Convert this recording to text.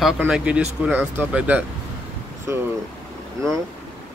How can I get this scooter and stuff like that? So, you know.